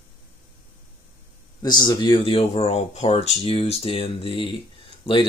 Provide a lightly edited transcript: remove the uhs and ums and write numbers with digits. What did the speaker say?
This is a view of the overall parts used in the latest.